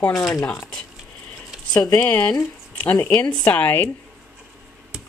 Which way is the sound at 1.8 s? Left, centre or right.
Left.